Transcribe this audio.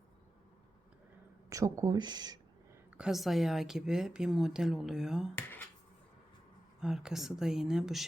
Çok hoş. Kaz ayağı gibi bir model oluyor. Arkası da yine bu.